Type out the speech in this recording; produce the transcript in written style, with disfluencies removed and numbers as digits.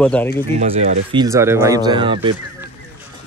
बता रहे क्योंकि मजे आ रहे, फील्स आ रहे, वाइब्स हैं यहाँ पे।